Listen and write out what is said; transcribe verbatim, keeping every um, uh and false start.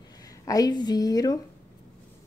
Aí, viro.